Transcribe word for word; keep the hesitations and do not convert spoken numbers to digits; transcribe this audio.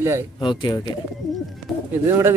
Okay okay. ഇത് നമ്മുടെ.